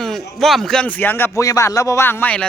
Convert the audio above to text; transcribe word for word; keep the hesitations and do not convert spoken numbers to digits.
ว่อมเครื่องเสียงครับผู้ใหญ่บ้านแล้วบ่ว่างไม่ละ